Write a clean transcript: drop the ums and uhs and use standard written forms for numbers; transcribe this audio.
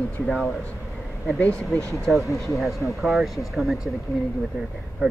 $22. And basically she tells me she has no car. She's come into the community with her